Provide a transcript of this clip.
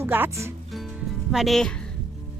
গাছ, মানে।